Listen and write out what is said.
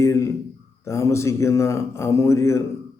താമസിക്കുന്ന അമോര്യർ.